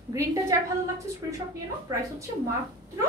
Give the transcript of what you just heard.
গ্রিনটা যার ভালো লাগছে স্ক্রিনশট নিয়ে নাও। প্রাইস হচ্ছে মাত্র